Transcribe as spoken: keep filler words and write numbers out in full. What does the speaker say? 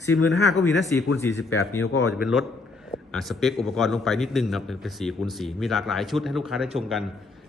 สี่หมื่นห้าพัน ก็มีนะสี่คูณสี่สิบแปด นิ้วก็จะเป็นรถ อ่าสเปคอุปกรณ์ลงไปนิดนึงนะครับเป็นสี่คูณสี่มีหลากหลายชุดให้ลูกค้าได้ชมกัน